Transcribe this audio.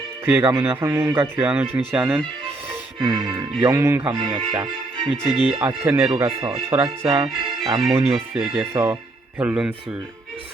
그의 가문은 학문과 교양을 중시하는 명문 가문이었다. 일찍이 아테네로 가서 철학자 암모니오스에게서 변론술을